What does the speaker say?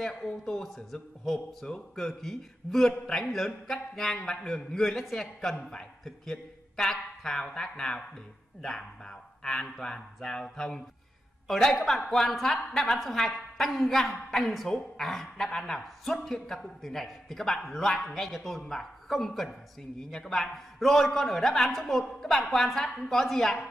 Xe ô tô sử dụng hộp số cơ khí vượt rãnh lớn cắt ngang mặt đường, người lái xe cần phải thực hiện các thao tác nào để đảm bảo an toàn giao thông? Ở đây các bạn quan sát đáp án số 2, tăng ga tăng số. Đáp án nào xuất hiện các cụm từ này thì các bạn loại ngay cho tôi mà không cần phải suy nghĩ nha các bạn. Rồi còn ở đáp án số 1 các bạn quan sát cũng có gì ạ?